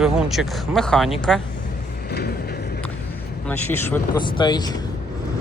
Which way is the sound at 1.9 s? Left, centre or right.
Left.